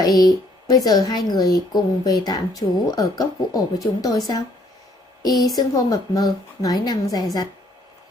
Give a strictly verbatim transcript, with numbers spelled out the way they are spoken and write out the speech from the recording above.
Vậy bây giờ hai người cùng về tạm trú ở cốc vũ ổ với chúng tôi sao? Y xưng hô mập mờ, nói năng dè dặt.